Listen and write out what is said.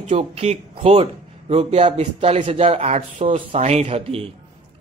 ચોખ્ખી ખોટ રૂપિયા 45,860 હતી.